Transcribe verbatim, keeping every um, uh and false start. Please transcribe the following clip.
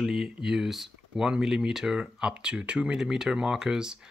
Use one millimeter up to two millimeter markers.